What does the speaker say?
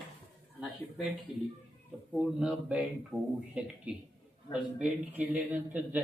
आणि अशी बेंड केली तर पूर्ण बेंड होऊ शकते. पण बेंड केल्यानंतर जर.